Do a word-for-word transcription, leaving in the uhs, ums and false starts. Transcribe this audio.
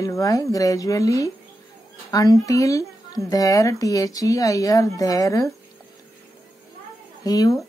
Y gradually, until there T H E I R there he.